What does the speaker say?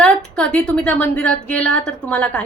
परत कधी तुम्ही त्या मंदिरात गेला तर तुम्हाला काही.